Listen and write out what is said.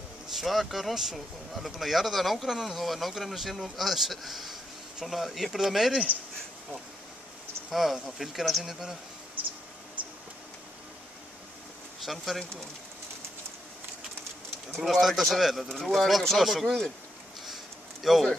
Svaka hross og alveg búinn að jarða nágrannann þó að nágranninn sé nú aðeins svona íburðarmeiri. Ha, þá fylgir hann sinni bara sannfæringu og hann er búinn að standa sig vel. Þetta er líka flott hross. Guðinn? Jó.